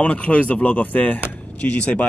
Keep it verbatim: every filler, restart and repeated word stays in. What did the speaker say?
I wanna close the vlog off there. Gigi, say bye.